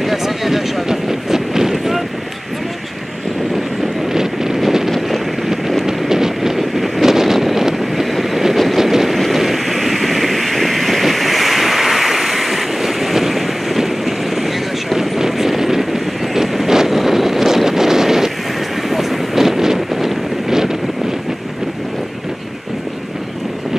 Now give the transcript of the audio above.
Gəlsə gedə aşağıda.